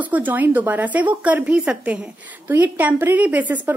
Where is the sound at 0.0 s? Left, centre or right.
Right.